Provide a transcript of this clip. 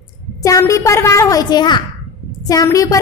ચામડી પર વાળ હોય છે. હા, ચામડી ઉપર.